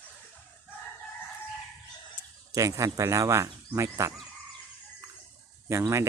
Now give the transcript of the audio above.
แจ้งท่านไปแล้วว่าไม่ตัด ยังไม่